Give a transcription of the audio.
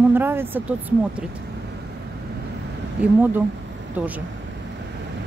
Нравится, тот смотрит. И моду тоже.